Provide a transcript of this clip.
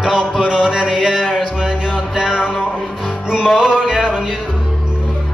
Don't put on any airs when you're down on Rue Morgue Avenue.